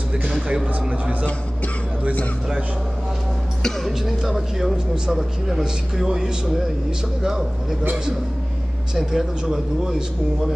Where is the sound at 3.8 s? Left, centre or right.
Centre.